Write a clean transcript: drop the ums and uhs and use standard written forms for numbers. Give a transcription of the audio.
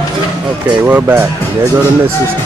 Okay, we're back. There go the missus.